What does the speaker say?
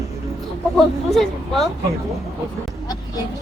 어, 부셔줄 뻔.